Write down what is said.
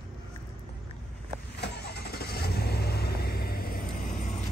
(no speech)